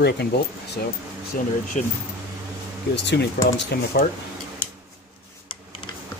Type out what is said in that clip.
Broken bolt, so cylinder head shouldn't give us too many problems coming apart.